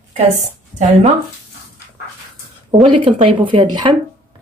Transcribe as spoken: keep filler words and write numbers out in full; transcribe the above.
كاس تاع الماء هو اللي كنطيبوا فيه هاد اللحم.